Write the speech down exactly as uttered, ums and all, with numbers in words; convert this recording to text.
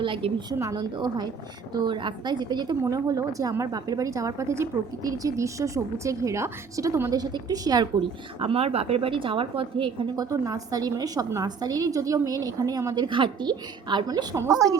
লাগে, ভীষণ আনন্দও হয়। তো রাস্তায় যেতে যেতে মনে হলো যে আমার বাপের বাড়ি যাওয়ার পথে যে প্রকৃতির যে দৃশ্য সবুজে ঘেরা, সেটা তোমাদের সাথে একটু শেয়ার করি। আমার বাপের বাড়ি যাওয়ার পথে এখানে কত নার্সারি, মানে সব নার্সারিরই যদিও মেন এখানেই আমাদের ঘাঁটি, আর মানে সমস্ত।